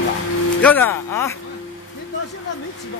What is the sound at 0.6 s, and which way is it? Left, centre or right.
Speech, centre.